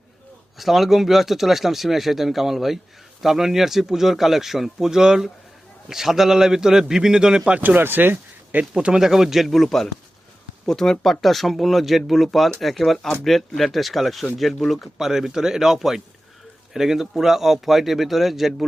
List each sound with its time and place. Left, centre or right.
0.6 s speech: centre
7.6 s speech: right
8.8 s speech: centre